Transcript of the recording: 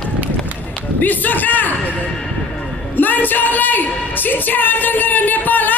विश्वका मान्छेहरूलाई शिक्षा आर्जन गरेर नेपाल।